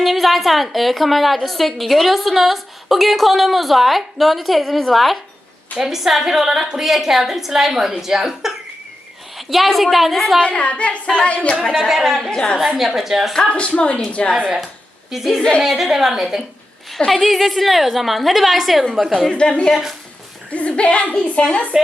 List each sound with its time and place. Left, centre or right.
0.0 s a woman's voice: centre
5.7 s a woman's voice: centre
9.5 s a woman's voice: centre
10.4 s a sound: left
11.9 s a woman's voice: centre
12.3 s a sound: left
12.5 s a woman's voice: centre
13.5 s a sound: left
14.1 s a woman's voice: left
15.1 s a woman's voice: centre
17.1 s a woman's voice: centre
19.3 s a sound: left
20.5 s a woman's voice: left